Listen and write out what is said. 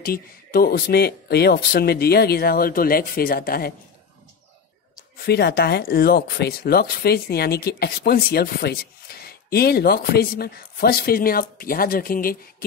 तो उसमें ये ऑप्शन में दिया गया हो तो लैग फेज आता है। फिर आता है log phase. Log phase यानी कि एक्सपोनेंशियल फेज। ये लॉग फेज में फर्स्ट फेज में आप याद रखेंगे कि।